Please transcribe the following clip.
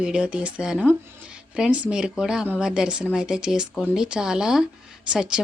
Video తీశాను. Friends, మీరు కూడా అమ్మవారి దర్శనం అయితే చేసుకోండి. చాలా స్వచ్ఛ.